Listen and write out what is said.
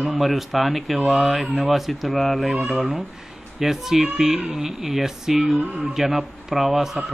మరియు స్థానిక నివాసితులై ఉండవలెను. SCU జన ప్రవాస.